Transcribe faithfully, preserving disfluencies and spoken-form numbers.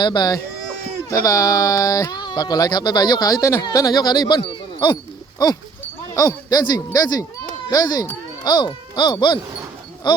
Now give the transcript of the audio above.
บ๊ายบาย บ๊ายบายฝากกดไลค์ครับบ๊ายบายยกขาดิเต้นนะเต้นนะยกขาดิบนเอาเอาเอา dancing dancing dancing เอาเอาบน เอา